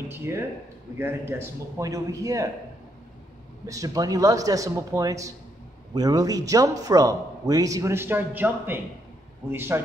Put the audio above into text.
Here, we got a decimal point over here. Mr. Bunny loves decimal points. Where will he jump from? Where is he going to start jumping? Will he start